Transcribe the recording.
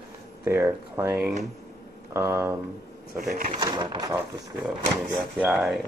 their claim. So basically, Microsoft is still, I mean, the FBI.